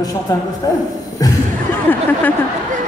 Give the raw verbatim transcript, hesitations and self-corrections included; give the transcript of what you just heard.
Chanter un gospel.